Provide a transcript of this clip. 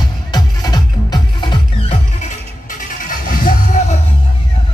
Chhatrapati.